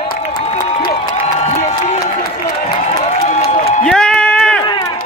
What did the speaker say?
예!